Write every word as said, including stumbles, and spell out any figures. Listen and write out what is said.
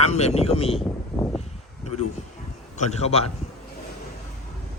ำแบบนี้ก็มี เดี๋ยวไปดู ก่อนจะเข้าบ้าน